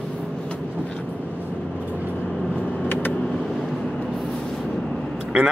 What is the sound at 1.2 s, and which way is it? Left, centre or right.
Vehicle, right.